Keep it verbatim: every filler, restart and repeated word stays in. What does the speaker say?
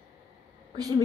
Questi.